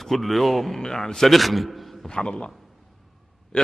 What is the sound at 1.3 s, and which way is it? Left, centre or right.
Speech, centre.